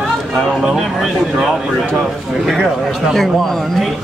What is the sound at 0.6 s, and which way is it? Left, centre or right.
Speech, centre.